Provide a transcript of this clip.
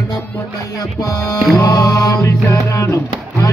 பொன்னையப்பா. சுவாமி சரணம்.